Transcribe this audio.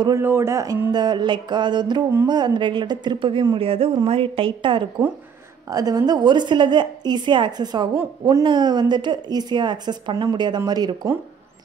பொருளோட இந்த லைக் அது வந்து ரொம்ப அந்த ரெகுலேட்டர் திருப்பவே முடியாது, ஒரு மாதிரி டைட்டாக இருக்கும். அது வந்து ஒரு சிலது ஈஸியாக ஆக்சஸ் ஆகும், ஒன்று வந்துட்டு ஈஸியாக ஆக்சஸ் பண்ண முடியாத மாதிரி இருக்கும்.